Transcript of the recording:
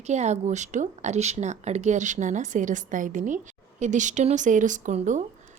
ಆಗುವಷ್ಟು ಅರಿಶಿನ, ಅಡುಗೆ ಅರಿಶಿನ ಸೇರಿಸ್ತಾ ಇದ್ದೀನಿ. ಇದಿಷ್ಟನ್ನು ಸೇರಿಸ್ಕೊಂಡು.